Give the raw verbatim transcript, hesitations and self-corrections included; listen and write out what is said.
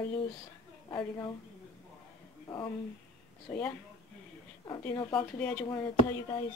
Lose. I already know. Um, so yeah. I don't do no vlog today. I just wanted to tell you guys.